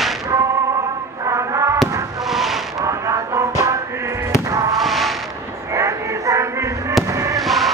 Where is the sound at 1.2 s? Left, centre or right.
Right.